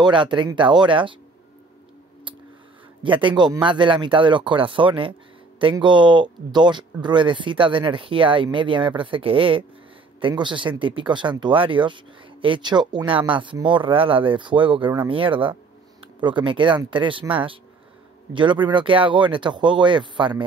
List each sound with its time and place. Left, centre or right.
0.0 s speech: centre
3.0 s speech: centre